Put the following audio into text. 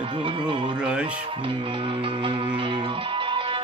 Durur aşkım.